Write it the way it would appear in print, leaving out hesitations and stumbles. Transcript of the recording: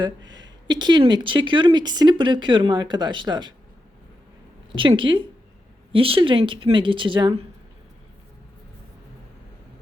2 ilmek çekiyorum, ikisini bırakıyorum arkadaşlar. Çünkü yeşil renk ipime geçeceğim.